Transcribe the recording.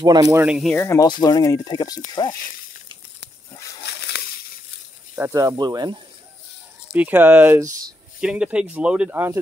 What I'm learning here, I'm also learning I need to pick up some trash that blew in, because getting the pigs loaded onto